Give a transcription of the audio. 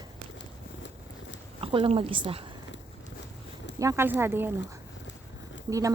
Ako lang mag-isa. Yang kalsada yan, oh. Hindi naman.